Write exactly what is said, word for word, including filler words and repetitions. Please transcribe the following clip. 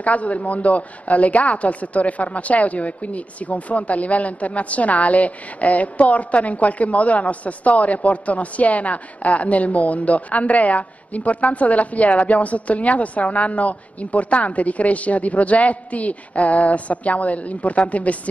Caso del mondo eh, legato al settore farmaceutico e quindi si confronta a livello internazionale, eh, portano in qualche modo la nostra storia, portano Siena eh, nel mondo. Andrea, l'importanza della filiera, l'abbiamo sottolineato, sarà un anno importante di crescita di progetti, eh, sappiamo dell'importante investimento.